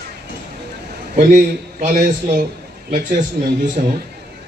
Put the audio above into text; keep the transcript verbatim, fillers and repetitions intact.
కొన్ని కాలేజెస్లో లెక్చర్స్ మేము చూసాము.